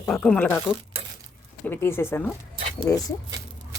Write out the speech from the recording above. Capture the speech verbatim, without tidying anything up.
పాకు ములగాకు ఇవి తీసేసాను. వేసి.